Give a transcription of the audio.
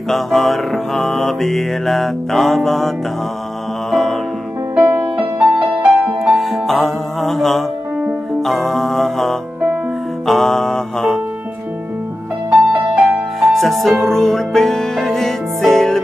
Harhaa vielä tavataan. Aha, aha, aha. Sä surun pyyhit.